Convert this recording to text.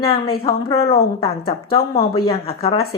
นางในท้องพระโรงต่างจับจ้องมองไปยังอัครเส